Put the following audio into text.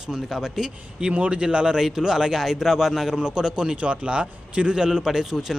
ఉంది. కాబట్టి ఈ 3 జిల్లాల రైతులు, అలాగే హైదరాబాద్ నగరంలో కూడా కొన్ని చోట్ల చిరుజల్లులు పడే సూచనలు.